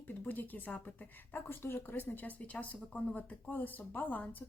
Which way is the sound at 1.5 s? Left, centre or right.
Left.